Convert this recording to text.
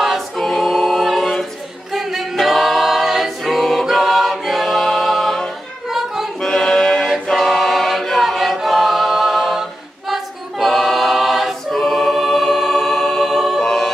Asculți când înalți ruga mea, mă conduc pe calea ta, pas cu pas cu pas.